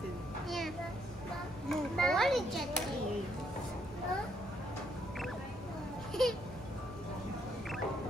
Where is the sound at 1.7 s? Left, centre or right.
Centre.